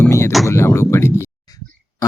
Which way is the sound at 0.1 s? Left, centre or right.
Left.